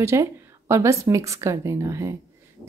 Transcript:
हो जाए और बस मिक्स कर देना है।